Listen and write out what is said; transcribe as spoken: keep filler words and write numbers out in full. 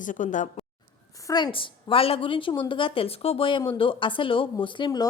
తెలుసుకుందాం. ఫ్రెండ్స్, వాళ్ళ గురించి ముందుగా తెలుసుకోబోయే ముందు అసలు ముస్లింలో.